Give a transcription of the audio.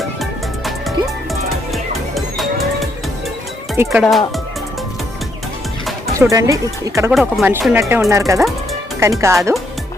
ఇక్కడ చూడండి, ఇక్కడ కూడా ఒక మనిషి ఉన్నట్టే ఉన్నారు కదా, కానీ కాదు.